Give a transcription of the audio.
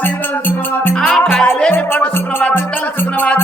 ఆ కాయలేని పండు సుగుణవతి తల్లి సుగుణవతి.